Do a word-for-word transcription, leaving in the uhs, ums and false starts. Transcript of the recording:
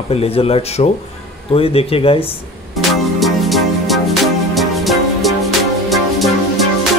पे laser light show. तो ये देखिए गाइस।